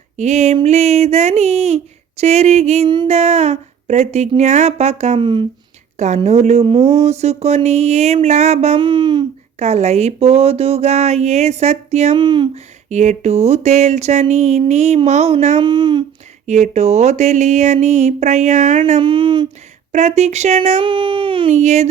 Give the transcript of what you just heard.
ఏం లేదని చెరిగిందా ప్రతి జ్ఞాపకం. కనులు మూసుకొని ఏం లాభం, కలైపోదుగా ఏ సత్యం. ఎటూ తేల్చని నీ మౌనం, ఎటో తెలియని ప్రయాణం, ప్రతిక్షణం.